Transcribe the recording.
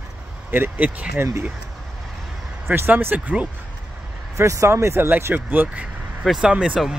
It can be. For some, it's a group. For some, it's a lecture book. For some, it's a